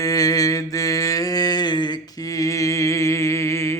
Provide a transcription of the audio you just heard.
দেখি।